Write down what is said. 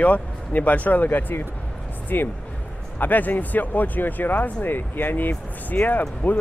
Небольшой логотип Steam. Опять же, они все очень-очень разные, и они все будут.